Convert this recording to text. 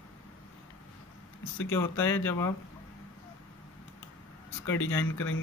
इससे क्या होता है, जब आप इसका डिज़ाइन करेंगे।